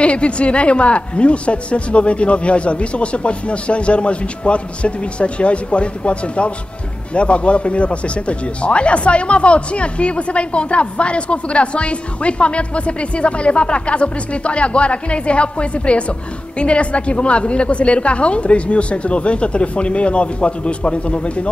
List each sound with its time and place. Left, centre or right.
0.0 s speech: left